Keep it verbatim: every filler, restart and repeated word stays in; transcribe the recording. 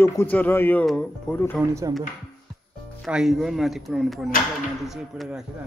यो कुचर र यो फोहोर उठाउने चाहिँ हाम्रो कागीको माथि पुऱ्याउनु पर्ने हुन्छ। माथि चाहिँ पुरा राखेर।